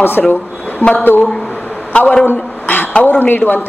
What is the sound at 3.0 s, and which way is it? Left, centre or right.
Speech, left.